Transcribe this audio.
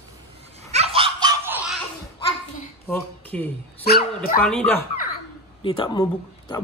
Okey. So depan ni dah dia tak mau.